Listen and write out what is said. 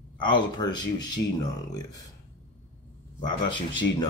I was a person she was cheating on with. But I thought she was cheating